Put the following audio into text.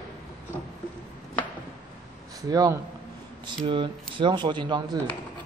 使用齿轮，使用锁紧装置。